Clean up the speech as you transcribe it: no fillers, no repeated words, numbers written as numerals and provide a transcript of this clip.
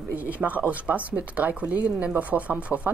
Ich mache aus Spaß mit drei Kolleginnen, nennen wir For Fun for Fun.